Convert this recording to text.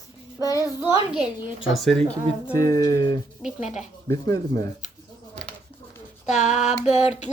Böyle zor geliyor. Çok Asel'inki bitti. Bitmedi. Bitmedi mi? Daha.